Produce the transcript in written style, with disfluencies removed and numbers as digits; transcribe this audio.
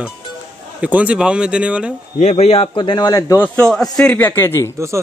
ये कौन सी भाव में देने वाले हो? ये भैया आपको देने वाले 280 रुपया केजी। 200।